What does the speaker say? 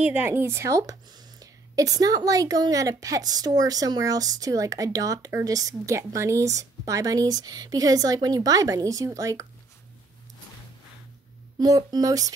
That needs help. It's not like going at a pet store somewhere else to like adopt or just get bunnies, buy bunnies, because like when you buy bunnies, you like most